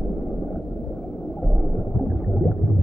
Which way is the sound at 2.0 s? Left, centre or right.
Centre.